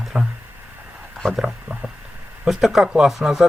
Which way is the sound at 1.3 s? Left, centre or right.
Centre.